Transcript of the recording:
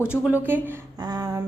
কচুগুলোকে।